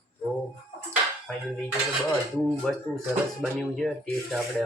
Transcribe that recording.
તો ફાઇનલ રીતે બધું વસ્તુ સરસ બન્યું છે. ટેસ્ટ આપણે.